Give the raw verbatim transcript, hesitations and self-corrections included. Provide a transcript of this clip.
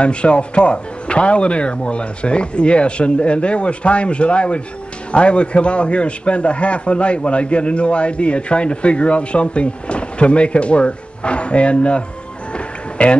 I'm self-taught. Trial and error, more or less, eh? Yes, and, and there was times that I would, I would come out here and spend a half a night when I get a new idea trying to figure out something to make it work. And, uh, and